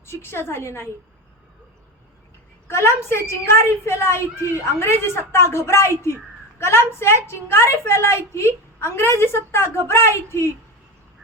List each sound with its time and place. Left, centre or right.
0.0 s a woman's voice: left
2.6 s a woman's voice: left